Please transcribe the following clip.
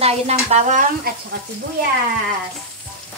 Tayo ng bawang at saka sibuyas.